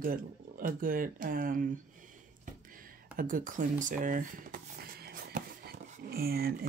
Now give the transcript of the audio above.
A good cleanser, and